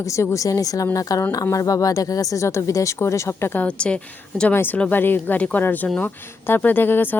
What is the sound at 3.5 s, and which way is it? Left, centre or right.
A woman's voice, centre.